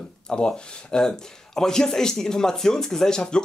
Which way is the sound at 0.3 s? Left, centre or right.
Centre.